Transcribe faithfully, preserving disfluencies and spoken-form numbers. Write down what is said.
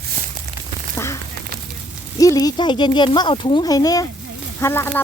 ตาอีหลีใจเย็นๆ มาเอาถุงให้แน่ฮันละละ.